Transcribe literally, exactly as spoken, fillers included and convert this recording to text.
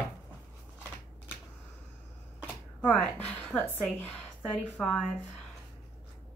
All right, let's see, thirty-five.